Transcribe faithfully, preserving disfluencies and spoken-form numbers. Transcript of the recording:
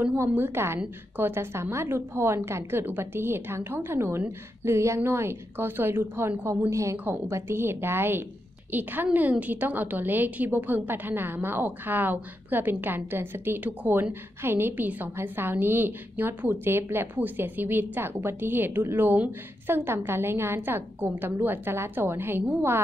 ຮ່ວມມືກັນ ກໍຈະສາມາດຫຼຸດຜ່ອນການເກີດອຸບັດຕິເຫດທາງທ້ອງຖະໜົນ ຫຼືຢ່າງໜ້ອຍກໍຊ່ວຍຫຼຸດຜ່ອນຄວາມຮຸນແຮງຂອງອຸບັດຕິເຫດໄດ້. ອີກຄັ້ງໜຶ່ງທີ່ຕ້ອງເອົາຕົວເລກທີ່ບໍ່ເພິ່ງປາດຖະໜາມາອອກຂ່າວ ເພື່ອເປັນການເຕືອນສະຕິທຸກຄົນໃຫ້ໃນປີ ສອງພັນຊາວ ນີ້ ຍອດຜູ້ເຈັບ ແລະ ຜູ້ເສຍຊີວິດຈາກອຸບັດຕິເຫດຫຼຸດລົງ, ເຊິ່ງຕາມການລາຍງານຈາກກົມຕຳຫຼວດຈະລາຈອນໃຫ້ຮູ້ວ່າ.